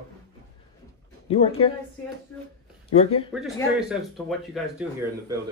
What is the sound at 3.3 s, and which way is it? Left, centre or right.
Speech, centre.